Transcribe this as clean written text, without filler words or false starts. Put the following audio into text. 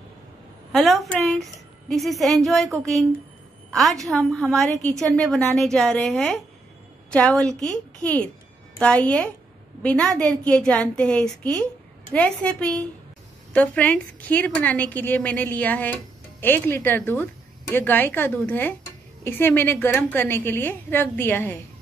Hello friends, this is enjoy cooking. आज हम हमारे किचन में बनाने जा रहे हैं चावल की खीर। तो आइए बिना देर किए जानते हैं इसकी रेसिपी। तो फ्रेंड्स, खीर बनाने के लिए मैंने लिया है 1 लीटर दूध। ये गाय का दूध है। इसे मैंने गर्म करने के लिए रख दिया है।